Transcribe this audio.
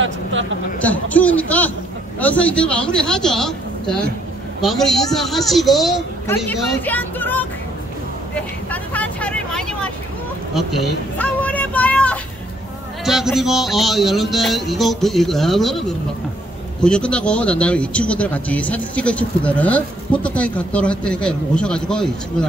자, 추우니까 여기서 이제 마무리하죠. 자, 마무리 인사하시고 그리고 감기 걸지 않도록 네, 따뜻한 차를 많이 마시고 오케이. 4월에 봐요. 자, 그리고 여러분들 이거 공연 끝나고 난 다음에 이 친구들 같이 사진 찍으실 분들은 포토타임 갖도록 할 테니까 여러분 오셔가지고 이 친구들.